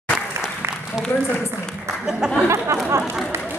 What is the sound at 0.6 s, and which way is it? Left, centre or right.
Applause, right.